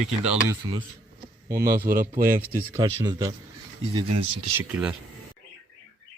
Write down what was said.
Şekilde alıyorsunuz. Ondan sonra polen filtresi karşınızda. İzlediğiniz için teşekkürler.